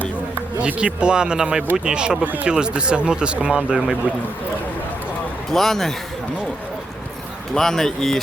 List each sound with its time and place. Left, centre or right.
0.8 s speech: right
2.2 s speech: right
2.5 s speech: centre
5.5 s a man's voice: centre
7.5 s a man's voice: centre